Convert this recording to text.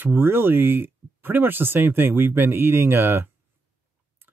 Really pretty much the same thing. We've been eating.